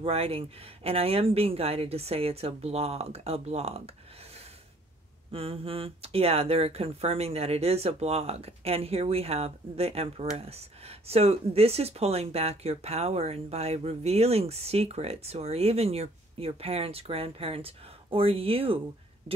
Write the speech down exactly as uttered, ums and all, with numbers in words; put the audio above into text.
Writing, and I am being guided to say it's a blog, a blog. Mm-hmm. Yeah, they're confirming that it is a blog. And here we have the Empress. So this is pulling back your power, and by revealing secrets, or even your, your parents, grandparents, or you.